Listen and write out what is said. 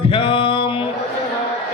భ్యాం.